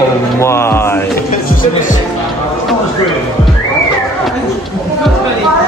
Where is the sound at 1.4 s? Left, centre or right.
Left.